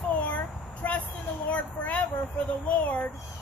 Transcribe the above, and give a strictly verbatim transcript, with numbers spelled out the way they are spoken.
Four, trust in the Lord forever, for the Lord.